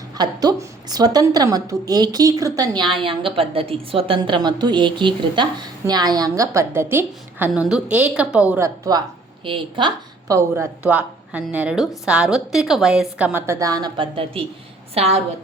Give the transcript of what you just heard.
10, ಸ್ವತಂತ್ರ ಮತ್ತು ಏಕೀಕೃತ ನ್ಯಾಯಾಂಗ ಪದ್ಧತಿ. ಸ್ವತಂತ್ರ ಮತ್ತು ಏಕೀಕೃತ ನ್ಯಾಯಾಂಗ ಪದ್ಧತಿ. 11, ಏಕ ಪೌರತ್ವ. ಏಕ ಪೌರತ್ವ. 12, ಸಾರ್ವತ್ರಿಕ ವಯಸ್ಕ ಮತದಾನ ಪದ್ಧತಿ.